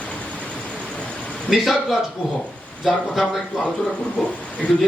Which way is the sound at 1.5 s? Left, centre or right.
Centre.